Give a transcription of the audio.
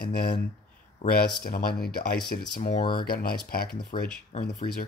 And then rest, and I might need to ice it some more. Got an ice pack in the fridge or in the freezer.